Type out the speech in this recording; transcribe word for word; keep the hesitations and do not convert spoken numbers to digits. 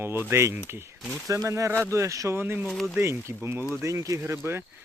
Молоденький. Ну, це мене радує, що вони молоденькі, бо молоденькі гриби.